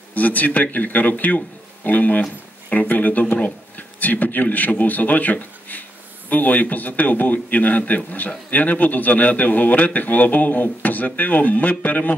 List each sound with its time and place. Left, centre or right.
0.1 s a man's voice: left